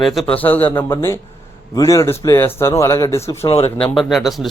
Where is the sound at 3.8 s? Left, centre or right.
Centre.